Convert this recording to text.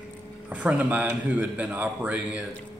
A friend of mine who had been operating it